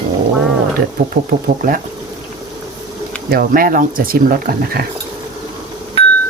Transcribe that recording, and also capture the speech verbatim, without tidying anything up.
โอ้เดือดพุกพุกพุกพุกแล้ว เดี๋ยวแม่ลองจะชิมรสก่อนนะคะ